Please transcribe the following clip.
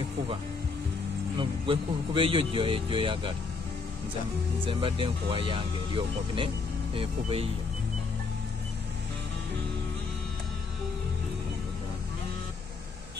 Kuba gwe kuba eyo gy'oyagala. Nze mbadde nkuwa yange eri okumpi, naye kuba eyiyo.